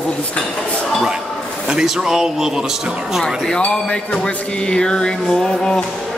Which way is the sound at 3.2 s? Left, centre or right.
Centre.